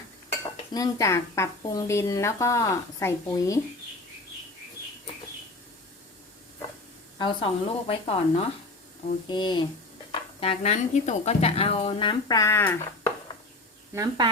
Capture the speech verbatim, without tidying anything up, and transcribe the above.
เนื่องจากปรับปรุงดินแล้วก็ใส่ปุ๋ย เอาสองลูกไว้ก่อนเนาะโอเค จากนั้นพี่ตู่ก็จะเอาน้ำปลา น้ำปลา